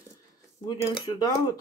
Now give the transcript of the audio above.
Будем сюда вот.